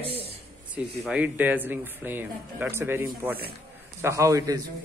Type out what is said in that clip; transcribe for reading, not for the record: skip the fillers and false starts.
See, why dazzling flame? That's a very important. So how it is?